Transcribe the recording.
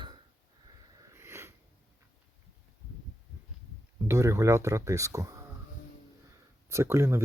До регулятора тиску. Це коліно.